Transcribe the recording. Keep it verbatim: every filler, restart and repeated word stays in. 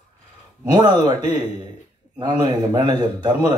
மூணாவது வாட்டி நானும் எங்கள் மேனேஜர் தர்மராஜ்.